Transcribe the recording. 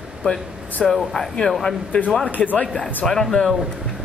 But so, there's a lot of kids like that. So I don't know.